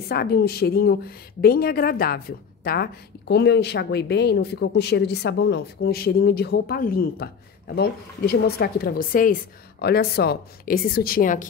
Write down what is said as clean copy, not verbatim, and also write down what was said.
Sabe? Um cheirinho bem agradável, tá? E como eu enxaguei bem, não ficou com cheiro de sabão, não. Ficou um cheirinho de roupa limpa, tá bom? Deixa eu mostrar aqui pra vocês. Olha só, esse sutiã aqui.